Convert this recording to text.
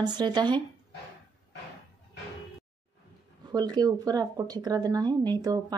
रहता है। होल के ऊपर आपको ठेकरा देना है, नहीं तो।